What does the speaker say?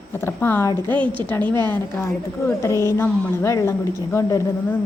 എത്ര പാട് കഴിച്ചിട്ടാണ് ഈ വേനൽക്കാലത്ത് കൂട്ടരെ നമ്മൾ വെള്ളം കുടിക്കാൻ കൊണ്ടുവരുന്നത്.